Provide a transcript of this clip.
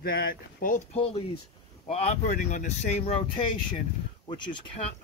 that both pulleys are operating on the same rotation, which is